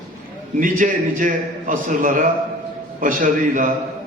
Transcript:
Nice nice asırlara başarıyla.